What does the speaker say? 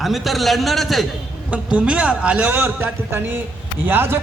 आम्ही तर लढणारच आहे, पण तुम्ही आल्यावर त्या ठिकाणी या जो.